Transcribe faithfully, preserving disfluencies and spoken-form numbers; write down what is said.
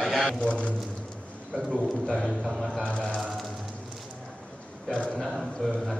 มน พระครูอุทัยธรรมธาดา เจ้าคณะอำเภอหาด